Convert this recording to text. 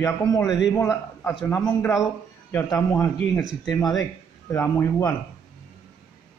Ya como le dimos, accionamos un grado, ya estamos aquí en el sistema D, le damos igual.